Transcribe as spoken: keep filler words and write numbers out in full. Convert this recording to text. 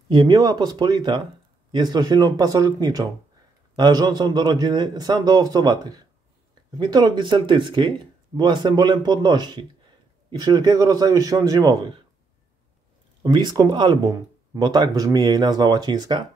Jemioła pospolita jest rośliną pasożytniczą, należącą do rodziny sandałowcowatych. W mitologii celtyckiej była symbolem płodności i wszelkiego rodzaju świąt zimowych. Viscum album, bo tak brzmi jej nazwa łacińska,